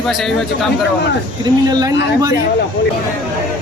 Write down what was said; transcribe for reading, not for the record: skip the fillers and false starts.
પાસે આવ્યા છે કામ કરવા માટે. ક્રિમિનલ લાઈનમાં ઊભા રહીએ.